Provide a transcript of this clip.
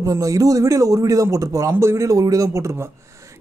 20 வீடியோவில் ஒரு வீடியோ தான் போட்டிருப்பேன், 50 வீடியோவில் ஒரு வீடியோ தான் போட்டிருப்பேன்.